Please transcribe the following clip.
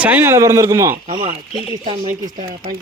சைனால பிறந்திருக்குமோ? ஆமாம், கிங்கிஸ்தான், மங்கிஸ்தான்.